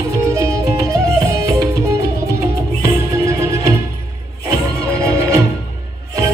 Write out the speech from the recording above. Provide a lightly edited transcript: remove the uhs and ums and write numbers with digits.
(no speech)